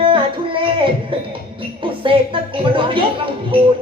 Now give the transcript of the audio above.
ทุเลศผู้เศษตะกัว มาดูยก ปูด